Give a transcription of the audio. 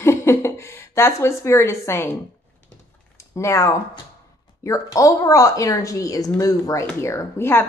That's what Spirit is saying. Now, your overall energy is move right here. We have